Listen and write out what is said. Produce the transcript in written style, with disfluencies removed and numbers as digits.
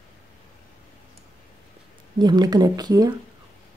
ये हमने कनेक्ट किया।